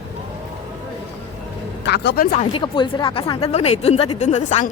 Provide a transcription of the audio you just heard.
काका पण सांगते का, पोलीस काका सांगतात बघ ना, इथून जा, तिथून जा, सांग.